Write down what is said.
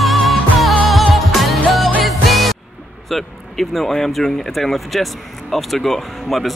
I know it's So, even though I am doing a day in life for Jess, I've still got my business.